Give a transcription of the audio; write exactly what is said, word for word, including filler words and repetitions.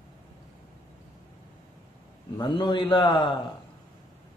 నన్ను ఇలా.